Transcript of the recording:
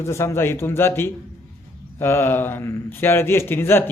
समजा इथून जाती शाळेत एसटीने जाती.